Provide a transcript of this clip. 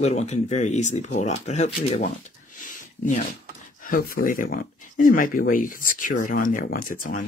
Little one can very easily pull it off, but hopefully they won't. You know, hopefully they won't. And there might be a way you can secure it on there once it's on.